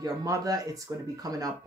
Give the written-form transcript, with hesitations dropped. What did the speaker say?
Your mother, it's going to be coming up.